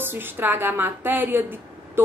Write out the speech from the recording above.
Estraga a matéria de